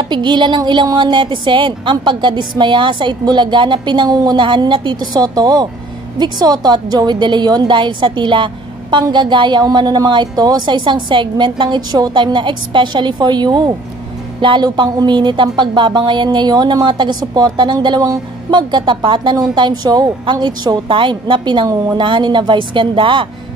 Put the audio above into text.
Napigilan ng ilang mga netizen ang pagkadismaya sa Eat Bulaga na pinangungunahan ni Tito Sotto, Vic Sotto at Joey De Leon dahil sa tila panggagaya umano ng mga ito sa isang segment ng It's Showtime na Especially For You. Lalo pang uminit ang pagbabangayan ngayon ng mga taga-suporta ng dalawang magkatapat na noontime show, ang It's Showtime na pinangungunahan ni na Vice Ganda.